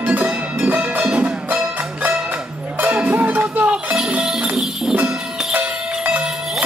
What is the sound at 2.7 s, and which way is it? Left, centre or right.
Music, right.